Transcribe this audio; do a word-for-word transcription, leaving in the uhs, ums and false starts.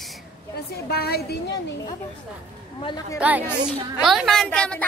Kasi bahay din yan eh. Malaki rin Guys, yan. huwag naman kayo.